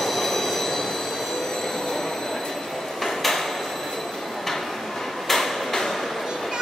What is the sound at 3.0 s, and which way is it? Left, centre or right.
Hammer, centre.